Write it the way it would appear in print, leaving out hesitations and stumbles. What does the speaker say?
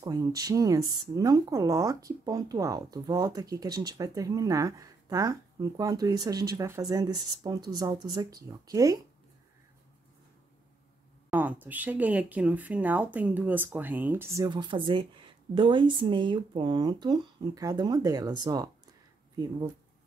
Correntinhas, não coloque ponto alto. Volta aqui que a gente vai terminar, tá? Enquanto isso, a gente vai fazendo esses pontos altos aqui, ok? Pronto, cheguei aqui no final, tem duas correntes, eu vou fazer dois meio ponto em cada uma delas, ó. Vou